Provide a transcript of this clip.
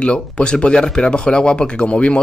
Pues él podía respirar bajo el agua porque, como vimos,